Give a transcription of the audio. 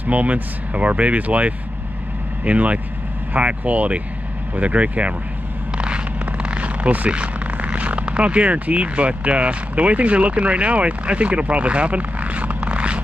Moments of our baby's life in like high quality with a great camera. We'll see. Not guaranteed, but the way things are looking right now, I think it'll probably happen.